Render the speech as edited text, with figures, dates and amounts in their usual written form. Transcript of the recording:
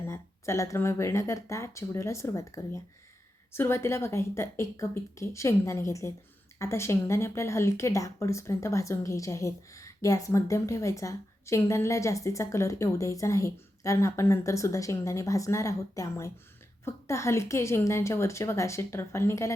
चला तर मग वेळ न करता आजच्या व्हिडिओला सुरुवात करूया. सुरुवातीला बघा, इथं 1 कप इतके शेंगदाणे घेतलेत. आता शेंगदाणे आपल्याला हलके डाग पडूसपर्यंत भाजून घ्यायचे आहेत. गॅस मध्यम ठेवायचा, शेंगदाण्याला जास्तीचा कलर येऊ द्यायचा नाही, कारण आपण नंतरसुद्धा शेंगदाणे भाजणार आहोत. त्यामुळे फक्त हलके शेंगदाण्याच्या वरचे बघा असे टरफाल निघायला.